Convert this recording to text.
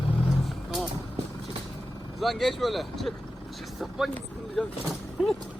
Tamam. Çık. Lan geç böyle. Çık. Çık, sapan gibi fırlayacağım.